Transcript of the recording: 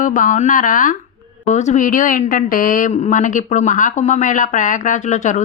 బాగున్నారా? రోజు వీడియో ఏంటంటే మనకి ఇప్పుడు మహాకుంభమేళా ప్రయాగ్రాజ్లో.